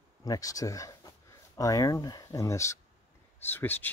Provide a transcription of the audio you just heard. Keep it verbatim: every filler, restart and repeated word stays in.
Next to iron and this Swiss cheese.